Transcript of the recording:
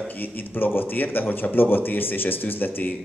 Aki itt blogot ír, de hogyha blogot írsz és ezt üzleti